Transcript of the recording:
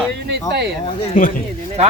อยู่ในใต้